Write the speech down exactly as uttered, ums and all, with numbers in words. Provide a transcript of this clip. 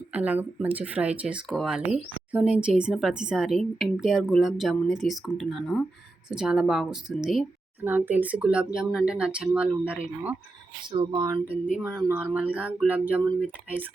అలాగ మంచిగా ఫ్రై చేసుకోవాలి. సో నేను చేసిన ప్రతిసారి ఎంటీఆర్ గులాబ్ జామునే తీసుకుంటున్నాను. సో చాలా బాగా వస్తుంది. నాకు తెలిసి గులాబ్ జామున్ అంటే నచ్చని వాళ్ళు ఉండరేమో. సో బాగుంటుంది. మనం నార్మల్గా గులాబ్ జామున్ విత్ ఐస్.